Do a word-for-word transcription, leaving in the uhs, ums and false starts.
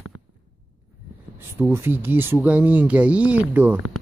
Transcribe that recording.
Stu figghi sucaminchia iddo.